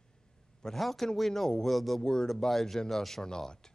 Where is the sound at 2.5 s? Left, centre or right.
Centre.